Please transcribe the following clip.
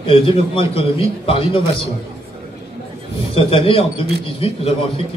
Et le développement économique par l'innovation. Cette année, en 2018, nous avons effectivement